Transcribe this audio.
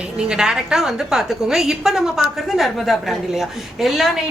நீங்க டைரக்டா வந்து பாத்துக்கோங்க. இப்போ நம்ம பாக்குறது நர்மதா பிராண்ட் இல்லையா? எல்லா.